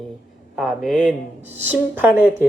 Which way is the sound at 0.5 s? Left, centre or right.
Centre.